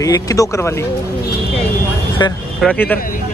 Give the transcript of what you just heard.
एक की दो करवा ली, फिर रख इधर।